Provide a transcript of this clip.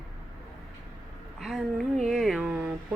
한 후에.